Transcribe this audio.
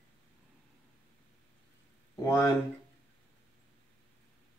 1.